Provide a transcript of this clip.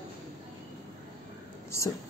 So.